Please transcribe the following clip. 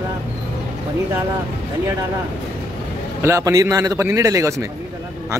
पनीर डाला, धनिया डाला। मतलब पनीर ना आने तो पनीर नहीं डलेगा उसमें? हाँ।